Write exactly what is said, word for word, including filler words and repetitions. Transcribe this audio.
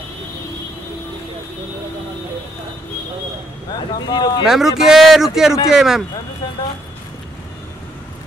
Ma'am रुकिए रुकिए रुकिए मैम।